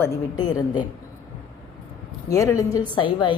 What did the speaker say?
பதிவிட்டு இருந்தேன். ஏரழிஞ்சில் சைவ.